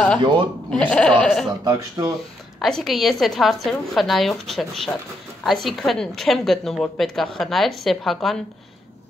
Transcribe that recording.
7 ուրիշ ծախս է, так что Այսինքն ես այդ հարցերում խնայող չեմ շատ։ Այսինքն չեմ գտնում, որ պետք է խնայել սեփական։